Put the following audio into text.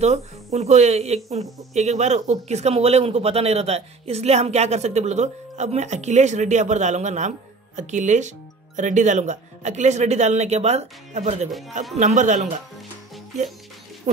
तो उनको एक एक बार वो किसका मोबाइल है उनको पता नहीं रहता है, इसलिए हम क्या कर सकते बोले तो अब मैं अखिलेश रेड्डी यहाँ पर डालूंगा, नाम अखिलेश रेड्डी डालूंगा। अखिलेश रेड्डी डालने के बाद यहाँ पर देखो अब नंबर डालूंगा, ये।